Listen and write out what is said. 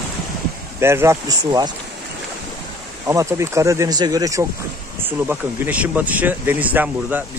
Berrak bir su var. Ama tabii Karadeniz'e göre çok sulu. Bakın güneşin batışı denizden burada.